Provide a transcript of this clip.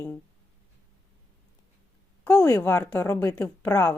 Коли варто робити вправи?